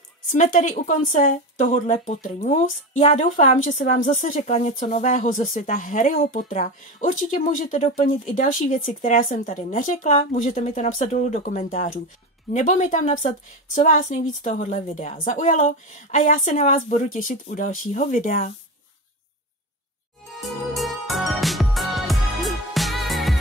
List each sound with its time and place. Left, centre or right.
0.3 s speech: left
20.4 s music: centre